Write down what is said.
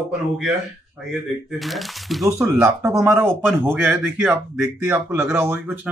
Open हो गया है, आइए देखते हैं। तो दोस्तों लैपटॉप हमारा ओपन हो गया है। देखिए, आप देखते ही आपको लग रहा होगा कि कुछ ना।